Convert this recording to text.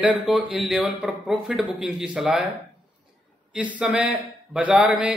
Trader को in level पर profit booking की सलाह है। इस समय बाजार में।